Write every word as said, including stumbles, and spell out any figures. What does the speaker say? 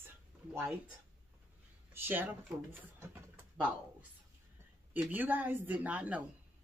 White shatterproof balls. If you guys did not know,